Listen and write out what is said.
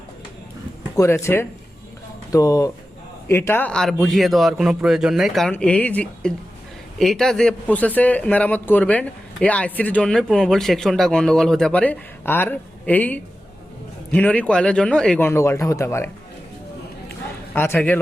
করেছে। তো এটা আর বুঝিয়ে দেওয়ার কোনো প্রয়োজন নেই, কারণ এইটা যে প্রসেসে মেরামত করবেন এই আইসির জন্যই 15 ভোল্ট সেকশনটা গন্ডগোল হতে পারে, আর এই হিনোরি কয়েলের জন্য এই গন্ডগোলটা হতে পারে। আচ্ছা গেল।